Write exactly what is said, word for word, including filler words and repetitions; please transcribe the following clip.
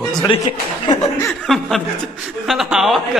भोसड़ी के। साला हवा।